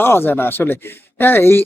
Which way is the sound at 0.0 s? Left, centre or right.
Left.